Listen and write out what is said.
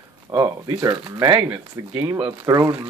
Oh, these are magnets. The Game of Thrones